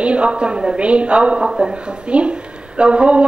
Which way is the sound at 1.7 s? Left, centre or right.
Right.